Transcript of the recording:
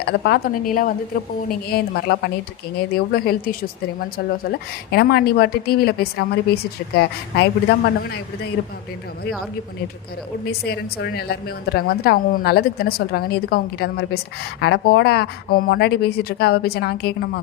அதை பார்த்தோன்னே நிலா வந்து திருப்பவும் நீங்கள் ஏன் இந்த மாதிரிலாம் பண்ணிட்டு இருக்கீங்க, இது எவ்வளோ ஹெல்த் இஷ்யூஸ் தெரியுமான்னு சொல்ல சொல்ல, என்னம்மா நீ பாட்டு டிவியில் பேசுகிற மாதிரி பேசிகிட்டு இருக்க, நான் இப்படி தான் பண்ணுவேன், நான் இப்படி தான் இருப்பேன் அப்படின்ற மாதிரி ஆர்கியூ பண்ணிட்டு இருக்காரு. உடனே சேரன் சோழன் எல்லாருமே வந்துடுறாங்க. வந்துட்டு அவங்க நல்லதுக்கு தானே சொல்கிறாங்க, நீ எதுக்கு அவங்க கிட்ட அந்த மாதிரி பேசுகிற? அட போடா, அவன் மொண்டாட்டி பேசிகிட்டு இருக்கா, அவள் பேச்ச நான் கேட்கணுமா?